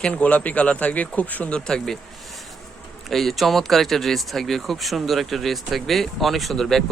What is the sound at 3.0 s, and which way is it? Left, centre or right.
Speech, centre.